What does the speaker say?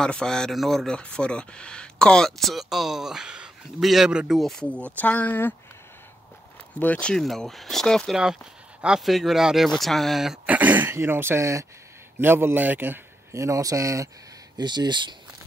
Modified in order for the cart to be able to do a full turn. But you know, stuff that I figure it out every time. You know what I'm saying? Never lacking. You know what I'm saying? It's just